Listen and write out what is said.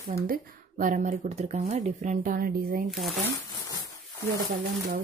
வந்து வர மாதிரி கொடுத்துருக்காங்க. டிஃப்ரெண்ட்டான டிசைன் பேட்டர்ன். இதோட பல்லன் ப்ளவுஸ்.